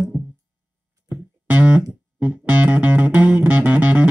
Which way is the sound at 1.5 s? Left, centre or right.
Centre.